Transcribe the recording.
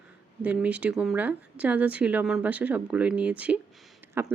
দেন মিষ্টি কুমড়া, যা যা ছিল আমার বাসায় সবগুলোই নিয়েছি।